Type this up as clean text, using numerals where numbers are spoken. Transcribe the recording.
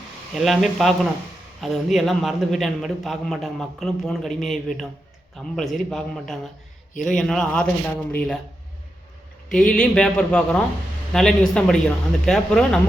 எல்லாமே பார்க்கணும். அதை வந்து எல்லாம் மறந்து போயிட்டாங்க. இனிமேட்டு பார்க்க மாட்டாங்க. மக்களும் ஃபோனுக்கு அடிமையாகி போயிட்டோம். கம்பல்சரி பார்க்க மாட்டாங்க. ஏதோ என்னால் ஆதங்கம் தாங்க முடியல. டெய்லியும் பேப்பர் பார்க்குறோம், நல்ல நியூஸ் தான் படிக்கிறோம். அந்த பேப்பரும் நம்ம.